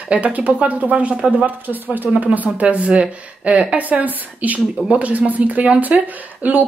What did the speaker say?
Takie podkłady, które uważam, że naprawdę warto przetestować, to na pewno są te z Essence, jeśli, bo też jest mocniej kryjący, lub